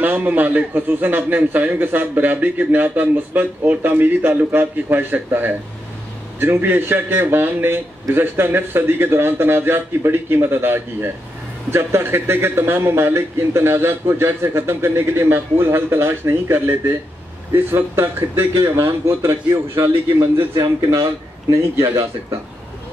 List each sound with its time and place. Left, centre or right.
0.0 s a man's voice: right